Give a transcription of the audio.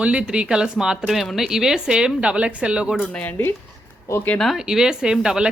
Only 3 colours మాత్రమే ఉన్నాయి. ఇవే సేమ్ XXLలో కూడా ఉన్నాయండి. ఓకేనా? ఇవే సేమ్.